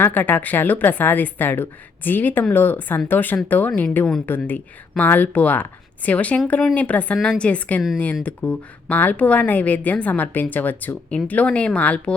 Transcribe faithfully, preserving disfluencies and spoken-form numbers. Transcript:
కటాక్షాలు ప్రసాదిస్తాడు. జీవితంలో సంతోషంతో నిండి ఉంటుంది. మాల్పువా శివశంకరుణ్ణి ప్రసన్నం చేసుకునేందుకు మాల్పువా నైవేద్యం సమర్పించవచ్చు. ఇంట్లోనే మాల్పువా.